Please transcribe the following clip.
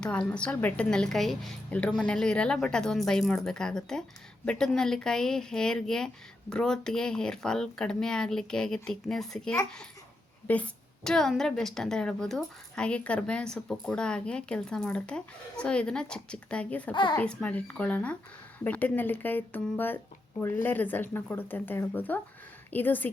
Almost all ಬೆಟ್ಟದ ನೆಲ್ಲಿಕಾಯಿ ಎಲ್ಲರ ಮನೆಯಲ್ಲೂ ಇರಲ್ಲ, ಬಟ್ ಅದೊಂದು ಬೈ ಮಾಡಬೇಕಾಗುತ್ತೆ. ಬೆಟ್ಟದ ನೆಲ್ಲಿಕಾಯಿ ಹೇರ್ಗೆ ಗ್ರೋತ್ಗೆ, ಹೇರ್ ಫಾಲ್ ಕಡಿಮೆ ಆಗಲಿಕ್ಕೆ, ಹಾಗೆ ತಿಕ್ನೆಸ್ಗೆ ಬೆಸ್ಟ್ ಅಂದರೆ ಬೆಸ್ಟ್ ಅಂತ ಹೇಳ್ಬೋದು. ಹಾಗೆ ಕರ್ಬೇವಿನ ಸೊಪ್ಪು ಕೂಡ ಹಾಗೆ ಕೆಲಸ ಮಾಡುತ್ತೆ. ಸೊ ಇದನ್ನು ಚಿಕ್ಕ ಚಿಕ್ಕದಾಗಿ ಸ್ವಲ್ಪ ಪೀಸ್ ಮಾಡಿ ಇಟ್ಕೊಳ್ಳೋಣ. ಬೆಟ್ಟದ ನೆಲ್ಲಿಕಾಯಿ ತುಂಬ ಒಳ್ಳೆ ರಿಸಲ್ಟ್ನ ಕೊಡುತ್ತೆ ಅಂತ ಹೇಳ್ಬೋದು. ಇದು.